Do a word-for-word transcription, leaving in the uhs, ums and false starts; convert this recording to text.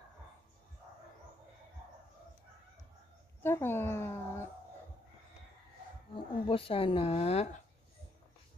Tara. Ang umbos sana.